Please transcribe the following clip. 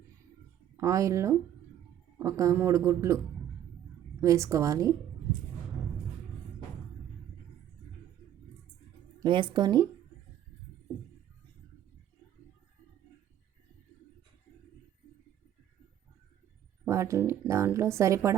ఆయిల్లో ఒక 3 గుడ్లు వేసుకోవాలి. వేసుకొని వాటిని దాంట్లో సరిపడా.